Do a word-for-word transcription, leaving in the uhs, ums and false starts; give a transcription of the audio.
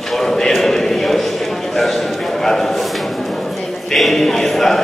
Cordero de Dios, que quitas el pecado del mundo, ten piedad.